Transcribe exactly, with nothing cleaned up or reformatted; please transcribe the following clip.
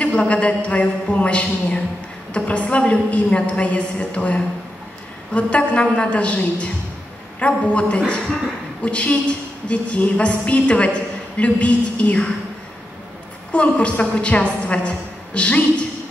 Благодать Твою в помощь мне, да прославлю имя Твое святое. Вот так нам надо жить, работать, учить детей, воспитывать, любить их, в конкурсах участвовать, жить.